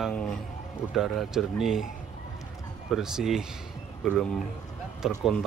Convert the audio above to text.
Udara jernih, bersih, belum terkontaminasi.